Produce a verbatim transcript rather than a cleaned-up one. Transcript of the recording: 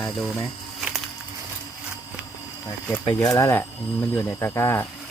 ดูไหม เก็บไปเยอะแล้วแหละ มันอยู่ในตะกร้า